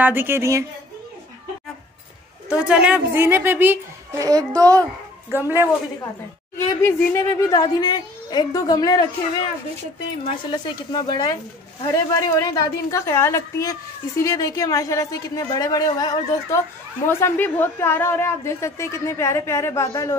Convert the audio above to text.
दादी के लिए। तो चलें अब जीने पे भी एक दो गमले वो भी दिखाते हैं। ये भी जीने पे भी दादी ने एक दो गमले रखे हुए हैं, आप देख सकते हैं माशाल्लाह से कितना बड़ा है, हरे भरे हो रहे हैं। दादी इनका ख्याल रखती हैं, इसीलिए देखिए माशाल्लाह से कितने बड़े बड़े हो गए। और दोस्तों मौसम भी बहुत प्यारा हो रहा है, आप देख सकते हैं कितने प्यारे प्यारे बादल हो।